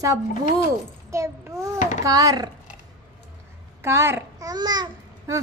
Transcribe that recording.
సబ్బు. Car. Car.